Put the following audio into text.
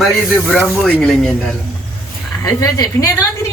மாதிரி இது புறம் போவீங்களேங்க என்றாலும். அது பிரச்சனை. பின்ன இதெல்லாம்.